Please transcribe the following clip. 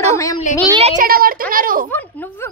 మీరే చెడగొడుతున్నారు. నువ్వు.